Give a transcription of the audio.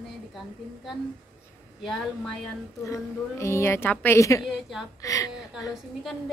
Di kantin kan ya lumayan turun dulu. Iya, capek ya. Iya, capek. Kalau sini kan.